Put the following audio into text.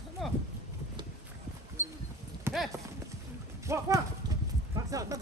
Mo. Eh. Walk, walk. Back.